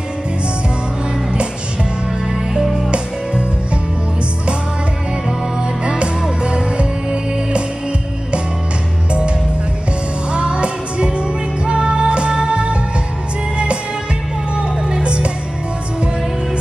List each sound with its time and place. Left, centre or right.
2.9 s music: right
5.6 s music: right
10.3 s music: right
14.5 s music: right